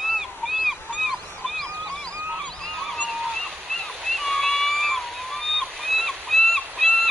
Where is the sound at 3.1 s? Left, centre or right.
Centre.